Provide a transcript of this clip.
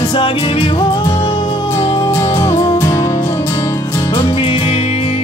I give you all of me.